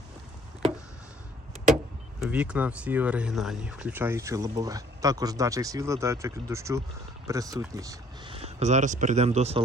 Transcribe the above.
Вікна всі оригінальні, включаючи лобове. Також датчик світла, датчик дощу присутній. Зараз перейдемо до салону.